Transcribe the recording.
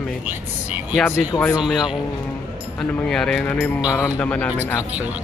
I-update ko kayo mamaya kung ano mangyari, ano yung mararamdaman namin after.